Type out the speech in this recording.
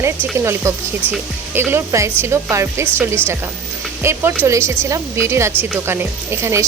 Chicken lollipop খেয়েছি। এগুলোর price ছিল পার পিস 40 টাকা। এরপর চলে এসেছিলাম বিউটি লাচ্ছির দোকানে। এখানে।